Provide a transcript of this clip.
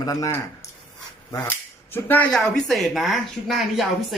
ด้านหน้า นะครับชุดหน้ายาวพิเศษนะ ชุดหน้านี้ยาวพิเศ